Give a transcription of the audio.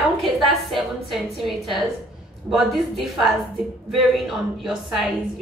My own case, that's 7 centimeters, but this differs varying on your size.